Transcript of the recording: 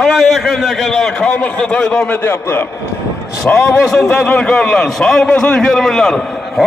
Mana yaqin yaqinlar Qalmiqda to'y davom etyapti. Sog' bo'lsin tadbirkorlar, sog' bo'lsin fermerlar.